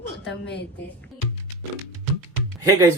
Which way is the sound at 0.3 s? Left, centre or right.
Left.